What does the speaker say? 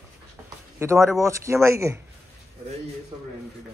ये तुम्हारे बॉस की है बाइक है? अरे ये सब रेंटेड है।